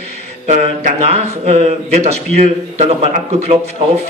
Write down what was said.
Danach wird das Spiel dann nochmal abgeklopft auf.